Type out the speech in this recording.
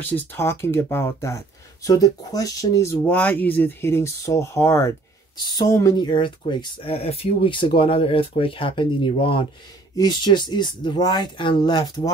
Is talking about that. So the question is, why is it hitting so hard? So many earthquakes. A few weeks ago, another earthquake happened in Iran. It's just, it's right and left.